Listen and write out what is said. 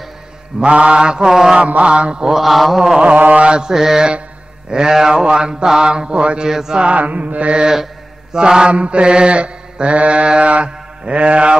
mā kho maṃ ku ahosi. Evantaṃ bhuñjissānti. Santi te.